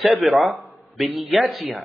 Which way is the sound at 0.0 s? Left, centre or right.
Centre.